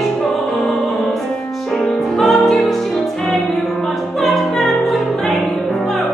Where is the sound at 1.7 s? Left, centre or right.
Centre.